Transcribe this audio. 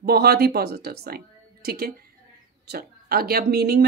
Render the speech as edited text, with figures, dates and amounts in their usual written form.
बहुत ही positive sign, ठीक है। चलो आगे अब मीनिंग।